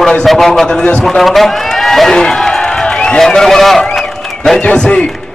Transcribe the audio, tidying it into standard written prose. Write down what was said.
కూడా ఈ సభగా తెలియజేసుకుంటా ఉన్నాం. మరి మీ అందరూ కూడా దయచేసి.